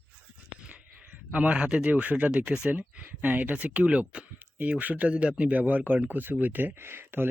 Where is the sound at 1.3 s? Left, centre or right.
Centre.